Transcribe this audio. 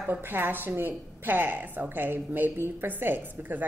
Of passionate past, okay? Maybe for sex, because I